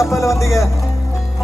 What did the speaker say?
ಚಪ್ಪಾಳೆಯೊಂದಿಗೆ.